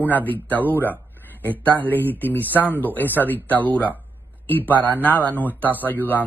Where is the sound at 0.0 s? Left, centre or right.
Left.